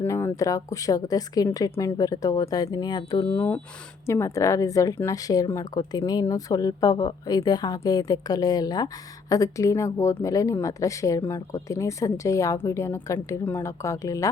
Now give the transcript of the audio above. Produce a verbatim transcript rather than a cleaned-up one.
ಒಂಥರ ಖುಷಿಯಾಗುತ್ತೆ. Skin treatment ಬೇರೆ ತೊಗೋತಾ ಇದ್ದೀನಿ, ಅದನ್ನು ನಿಮ್ಮ ಹತ್ರ ರಿಸಲ್ಟ್ನ ಶೇರ್ ಮಾಡ್ಕೋತೀನಿ. ಇನ್ನೂ ಸ್ವಲ್ಪ ಇದೆ, ಹಾಗೆ ಇದೆ ಕಲೆ ಎಲ್ಲ, ಅದು ಕ್ಲೀನಾಗಿ ಹೋದ್ಮೇಲೆ ನಿಮ್ಮ ಹತ್ರ ಶೇರ್ ಮಾಡ್ಕೋತೀನಿ. ಸಂಜೆ ಯಾವ ವೀಡಿಯೋನ ಕಂಟಿನ್ಯೂ ಮಾಡೋಕ್ಕಾಗಲಿಲ್ಲ.